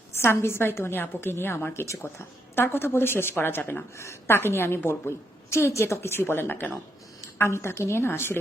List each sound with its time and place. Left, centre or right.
0.2 s a woman's voice: left
2.6 s a woman's voice: left
3.9 s a woman's voice: left